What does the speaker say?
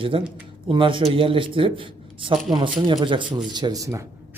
Bunları şöyle yerleştirip saplamasını yapacaksınız içerisine.